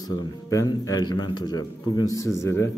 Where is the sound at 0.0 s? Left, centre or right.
Centre.